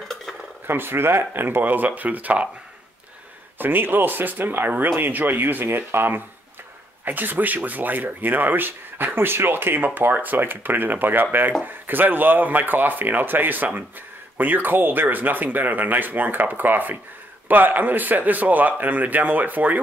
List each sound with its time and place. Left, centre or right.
0.7 s speech: right
3.5 s speech: right
7.1 s speech: right